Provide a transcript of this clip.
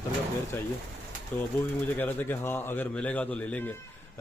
का पेयर चाहिए, तो वो भी मुझे कह रहे थे कि हाँ अगर मिलेगा तो ले लेंगे।